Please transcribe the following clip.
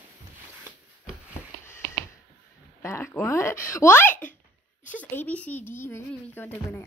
Back, what? What? This is A, B, C, D.